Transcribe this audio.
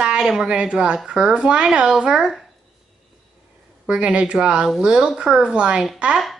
And we're going to draw a curved line over. We're going to draw a little curved line up.